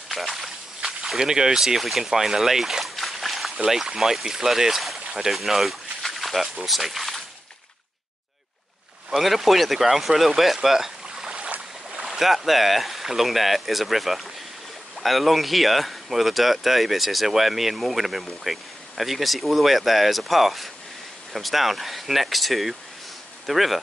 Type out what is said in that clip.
But we're going to go see if we can find the lake. The lake might be flooded, I don't know, but we'll see. I'm going to point at the ground for a little bit, but that there, along there, is a river. And along here, where the dirty bits is, are where me and Morgan have been walking. As you can see, all the way up there is a path. It comes down next to the river.